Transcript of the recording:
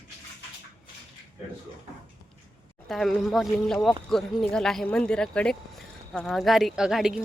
Let's go. आता आम्ही मॉर्निंगला वॉक करून निघालो आहे मंदिराकडे. गाडी घेऊन.